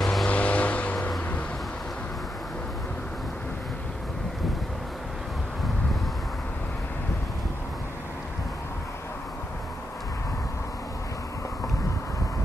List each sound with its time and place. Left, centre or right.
0.0 s vehicle: centre
0.3 s vehicle: centre